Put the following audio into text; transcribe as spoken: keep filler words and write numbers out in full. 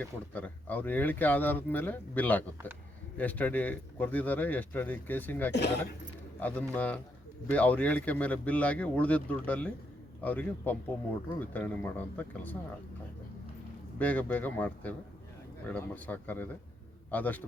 ಕೊಡ್ತಾರೆ. ಅವ್ರ ಹೇಳಿಕೆ ಆಧಾರದ ಮೇಲೆ ಬಿಲ್ ಆಗುತ್ತೆ. ಎಷ್ಟು ಅಡಿ ಕೊರೆದಿದ್ದಾರೆ, ಎಷ್ಟು ಅಡಿ ಕೇಸಿಂಗ್ ಹಾಕಿದ್ದಾರೆ, ಅದನ್ನು ಬಿ ಅವ್ರ ಹೇಳಿಕೆ ಮೇಲೆ ಬಿಲ್ ಆಗಿ ಉಳಿದಿದ್ದ ದುಡ್ಡಲ್ಲಿ ಅವರಿಗೆ ಪಂಪು, ಮೋಟ್ರು ವಿತರಣೆ ಮಾಡುವಂಥ ಕೆಲಸ ಆಗ್ತಾಯಿದೆ. ಬೇಗ ಬೇಗ ಮಾಡ್ತೇವೆ. ಮೇಡಮ್ ಸಹಕಾರ ಇದೆ ಆದಷ್ಟು.